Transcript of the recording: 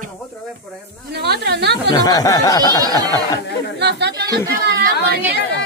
Nosotros no, pues nosotros no trabajamos en eso.